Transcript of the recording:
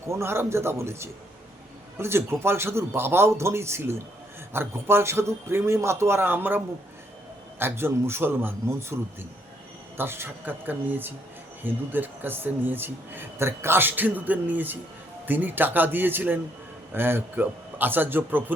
কোন হারামজাদা বলেছে? বলেছে গোপাল সাধুর বাবাও ধনী ছিলেন, আর গোপাল সাধু প্রেমে মাতোয়ারা। আমরা একজন মুসলমান মনসুরউদ্দিন, তার সাক্ষাৎকার নিয়েছি, হিন্দুদের কাছে নিয়েছি, তার কাস্ট হিন্দুদের নিয়েছি। তিনি টাকা দিয়েছিলেন আচার্য প্রফুল্ল।